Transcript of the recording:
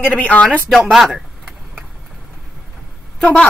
Going to be honest, don't bother. Don't bother.